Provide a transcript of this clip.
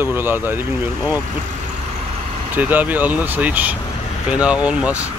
Buralardaydı bilmiyorum ama bu tedavi alınırsa hiç fena olmaz.